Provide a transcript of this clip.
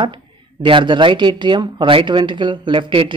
They are the right atrium, right ventricle, left atrium.